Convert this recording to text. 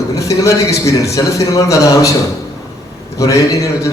പിന്നെ cinematic experience, ചില സിനിമകൾക്ക് അത് ആവശ്യമാണ്. ഇപ്പോൾ റേഡിനെ വെച്ച്.